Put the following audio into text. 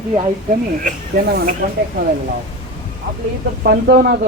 Height कमी आहे त्यांना म्हणा कॉन्टॅक्ट साधायला लावा. आपल्या इथं 55,000.